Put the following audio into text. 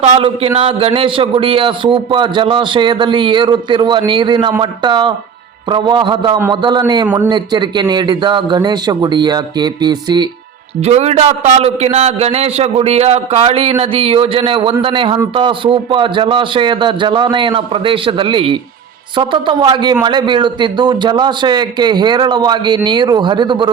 ತಾಲೂಕಿನ ಗಣೇಶಗುಡಿಯ ಸೂಪ ಜಲಾಶಯದಲ್ಲಿ ಏರುತ್ತಿರುವ ನೀರಿನ ಮಟ್ಟ, ಪ್ರವಾಹದ ಮೊದಲನೇ ಮುನ್ನೆಚ್ಚರಿಕೆ ನೀಡಿದ ಗಣೇಶಗುಡಿಯ ಕೆಪಿಸಿ. ಜೋಯಿಡಾ ತಾಲೂಕಿನ ಗಣೇಶಗುಡಿಯ ಕಾಳಿ ನದಿ ಯೋಜನೆ ಒಂದನೇ ಹಂತ ಸೂಪ ಜಲಾಶಯದ ಜಲಾನಯನ ಪ್ರದೇಶದಲ್ಲಿ ಸತತವಾಗಿ ಮಳೆ ಬೀಳುತ್ತಿದ್ದು, ಜಲಾಶಯಕ್ಕೆ ಹೇರಳವಾಗಿ ನೀರು ಹರಿದು.